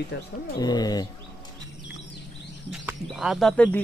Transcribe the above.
ए आधा त।